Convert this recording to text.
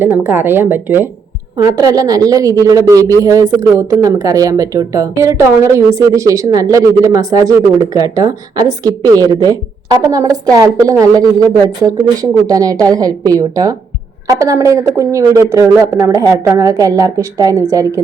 നമുക്ക് അറിയാൻ പറ്റുമേ. മാത്രമല്ല നല്ല രീതിയിലുള്ള ബേബി ഹെയർസ് ഗ്രോത്തും നമുക്കറിയാൻ പറ്റും കേട്ടോ. ഈ ഒരു ടോണർ യൂസ് ചെയ്ത ശേഷം നല്ല രീതിയിൽ മസാജ് ചെയ്ത് കൊടുക്കുക കേട്ടോ. അത് സ്കിപ്പ് ചെയ്യരുത്. അപ്പം നമ്മുടെ സ്കാൽപ്പിൽ നല്ല രീതിയിൽ ബ്ലഡ് സർക്കുലേഷൻ കൂട്ടാനായിട്ട് അത് ഹെൽപ്പ് ചെയ്യും കേട്ടോ. അപ്പം നമ്മുടെ ഇന്നത്തെ കുഞ്ഞു വീഡിയോ ഇത്രയേ ഉള്ളൂ. അപ്പം നമ്മുടെ ഹെയർ ടോണറൊക്കെ എല്ലാവർക്കും ഇഷ്ടമായെന്ന് വിചാരിക്കുന്നു.